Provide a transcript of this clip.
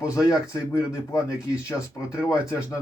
Позаяк цей мирний план якийсь час протриває, це ж.